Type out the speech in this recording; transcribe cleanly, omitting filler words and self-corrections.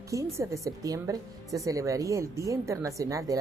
15 de septiembre se celebraría el Día Internacional de la